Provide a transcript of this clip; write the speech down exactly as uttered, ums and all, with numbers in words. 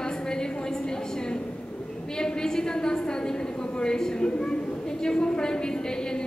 Ready for inspection. We appreciate understanding and cooperation. Thank you for flying with A N A.